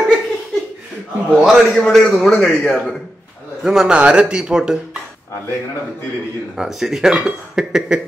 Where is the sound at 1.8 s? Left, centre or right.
Centre.